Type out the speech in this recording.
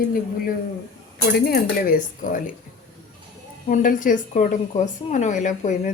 నువ్వుల పొడిని అందులో వేసుకోవాలి. ఉండలు చేసుకోవడం కోసం మనం ఇలా పొయ్యి మీద.